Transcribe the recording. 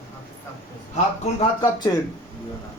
হাত, কোন হাত কাঁপছে?